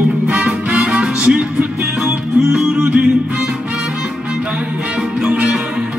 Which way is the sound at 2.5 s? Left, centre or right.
Centre.